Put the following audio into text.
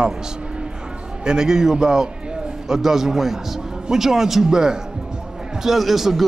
And they give you about a dozen wings, which aren't too bad. So it's a good.